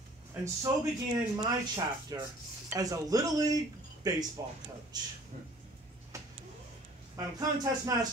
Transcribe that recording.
And so began my chapter as a Little League baseball coach. Madam Contest Master.